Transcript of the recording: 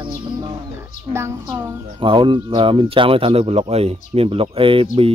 ដឹងផង។ បងអូនមានចាំទេថានៅប្លុកអីមានប្លុក A B?